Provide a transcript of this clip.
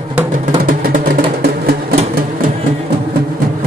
(no speech)